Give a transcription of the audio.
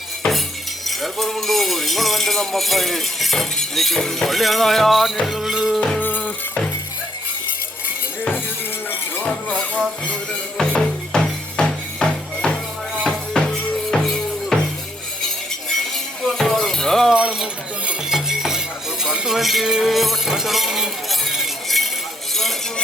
കേൾപ്പതുകൊണ്ടു നിങ്ങളും എന്റെ നമ്മക്കൾ എനിക്ക് പള്ളിയായ കണ്ടുവന്റെ.